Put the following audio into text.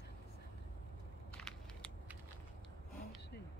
Let me see.